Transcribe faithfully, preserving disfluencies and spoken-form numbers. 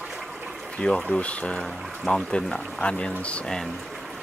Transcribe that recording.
Few of those uh, mountain onions and.